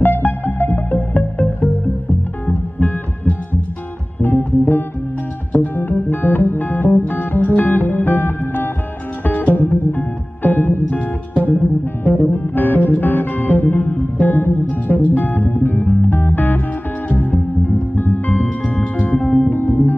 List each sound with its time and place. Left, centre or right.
0.0 s music: left
2.4 s heart sounds: left
4.2 s music: left